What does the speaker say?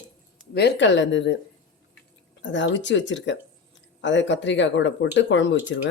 வேர்க்கடலை இருந்தது, அதை அவிச்சு வச்சுருக்கேன். அதை கத்திரிக்காய் கூட போட்டு குழம்பு வச்சுருவேன்.